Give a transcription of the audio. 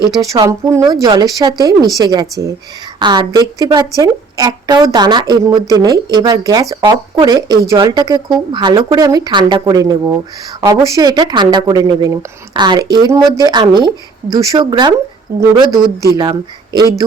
এটা সম্পূর্ণ জলের সাথে মিশে গেছে। আর দেখতে পাচ্ছেন একটাও দানা এর মধ্যে নেই। এবার গ্যাস অফ করে এই জলটাকে খুব ভালো করে আমি ঠান্ডা করে নেব। অবশ্যই এটা ঠান্ডা করে নেবেন। আর এর মধ্যে আমি 200 গ্রাম গুঁড়ো দুধ দিলাম। এই